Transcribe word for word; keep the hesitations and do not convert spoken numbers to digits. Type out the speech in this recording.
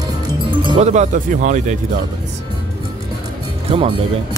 What about a few holiday T-Darbets? Come on, baby.